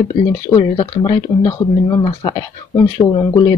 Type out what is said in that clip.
اللي مسؤول على داك المريض وناخذ منه النصائح ونسولو ونقول ليه.